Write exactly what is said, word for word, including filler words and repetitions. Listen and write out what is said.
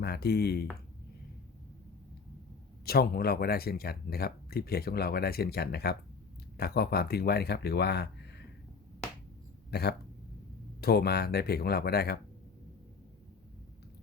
มาที่ ช่องของเราก็ได้เช่นกันนะครับ ที่เพจของเราก็ได้เช่นกันนะครับ ทักข้อความทิ้งไว้นะครับ หรือว่า นะครับ โทรมาในเพจของเราก็ได้ครับ